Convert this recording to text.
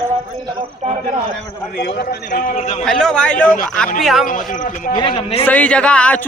Hello भाई लोग, अभी हम सही जगह आ.